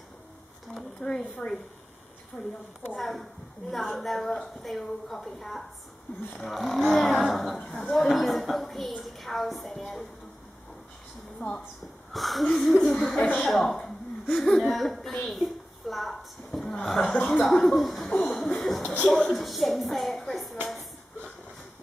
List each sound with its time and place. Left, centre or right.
0.7 s speech: centre
2.3 s a woman's voice: centre
3.0 s a woman's voice: centre
11.3 s a woman's voice: centre
15.2 s a sound: centre
16.8 s a woman's voice: centre
18.2 s a sound: centre
19.0 s music: centre